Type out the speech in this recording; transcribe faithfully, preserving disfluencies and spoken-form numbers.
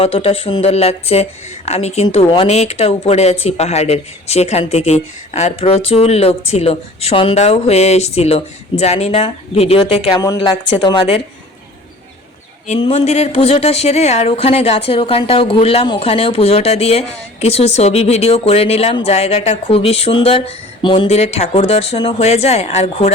কতটা সুন্দর লাগছে। আমি কিন্তু অনেকটা উপরে আছি পাহাড়ের, সেখান থেকেই। আর প্রচুর লোক ছিল, সন্ধ্যাও হয়ে এসেছিল। জানি না ভিডিওতে কেমন লাগছে তোমাদের। মেন মন্দিরের পুজোটা সেরে আর ওখানে গাছের ওখানটাও ঘুরলাম, ওখানেও পুজোটা দিয়ে কিছু ছবি ভিডিও করে নিলাম। জায়গাটা খুবই সুন্দর, মন্দিরের ঠাকুর দর্শনও হয়ে যায় আর ঘোরা।